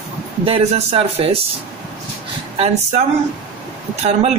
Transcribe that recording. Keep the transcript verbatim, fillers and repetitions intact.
There is a surface and some thermal.